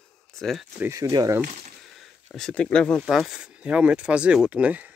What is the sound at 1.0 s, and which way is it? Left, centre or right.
Speech, right.